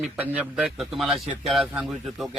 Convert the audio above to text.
मी पंजाब डख. तर तुम्हाला शेतकऱ्याला सांगू इच्छितो की.